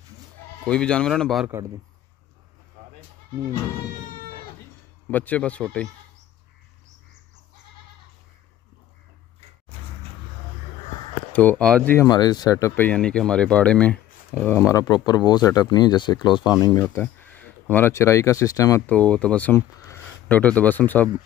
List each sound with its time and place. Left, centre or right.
0.7 s speech: centre
5.1 s speech: centre
11.3 s speech: centre